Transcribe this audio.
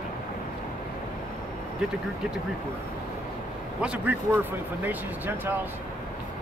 Get the Greek word. What's the Greek word for nations, Gentiles?